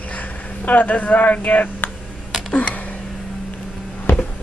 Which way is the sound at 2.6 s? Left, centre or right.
Left.